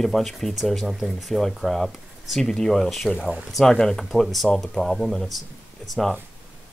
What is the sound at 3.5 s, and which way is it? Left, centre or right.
Speech, centre.